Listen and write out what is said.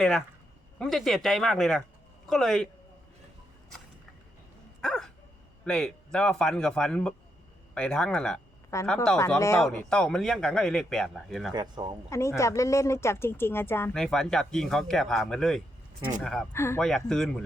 เลยนะผมจะเจ็บใจมากเลยนะก็เลย อ่ะ เลยแต่ว่าฝันกับฝัน ไปทางนั่นแหละ ฝัน ข้ามเต่า ก็ฝันแล้ว สองเต่านี่เต่ามันเลี้ยงกันก็ไอ้เลข8ล่ะเห็นไหม 82บ่ อันนี้จับเล่นๆหรือจับจริง ๆ อาจารย์ ในฝันจับจริงเขาแก้ผ่าหมดเลย นะครับ ว่าอยากตื่นหมด